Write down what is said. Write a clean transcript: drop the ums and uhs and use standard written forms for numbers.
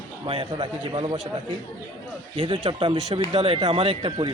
মায়াটা রাখি, যে ভালোবাসা রাখি, যেহেতু চট্টগ্রাম বিশ্ববিদ্যালয় এটা আমার একটা পরিবার।